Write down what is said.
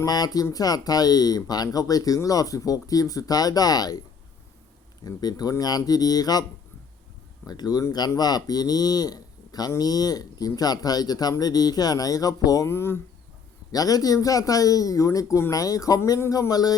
มาทีมชาติไทยผ่านเข้าไปถึงรอบ 16 ทีมสุดท้ายได้ มันเป็นผลงานที่ดีครับ มาลุ้นกันว่าปีนี้ครั้งนี้ทีมชาติไทยจะทำได้ดีแค่ไหนครับผม อยากให้ทีมชาติไทยอยู่ในกลุ่มไหน คอมเมนต์เข้ามาเลย